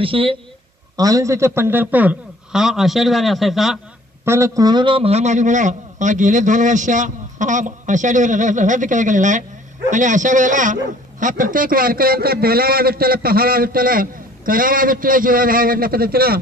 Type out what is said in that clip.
दिवशी आळंदी ते पंढरपूर हा आषाढी वारी असायचा, पण कोरोना महामारीमुळं हा गेले 2 वर्ष हा आषाढी वारी रद्द केला गेलेला आहे. आणि अशा वेळेला हा प्रत्येक वारकऱ्यांचा बोलावा विठ्ठल, पहावा विठ्ठल, करावा विठ्ठल, जीवाभावा पद्धतीनं.